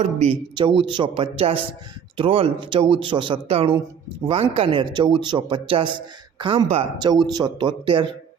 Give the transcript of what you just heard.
Morbi 1450, Dhrol 1497, Wankaner 1450, Khambha 1473.